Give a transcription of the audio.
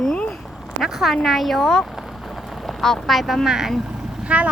นครนายก ออกไปประมาณ